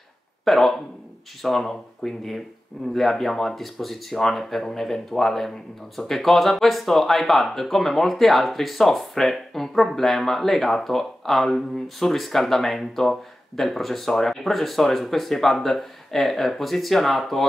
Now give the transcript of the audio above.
Però ci sono, quindi le abbiamo a disposizione per un eventuale non so che cosa. Questo iPad, come molti altri, soffre un problema legato al surriscaldamento del processore. Il processore su questi iPad è posizionato